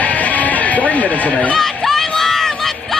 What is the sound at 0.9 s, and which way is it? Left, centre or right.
Speech, left.